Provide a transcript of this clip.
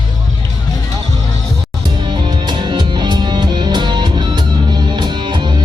(no speech)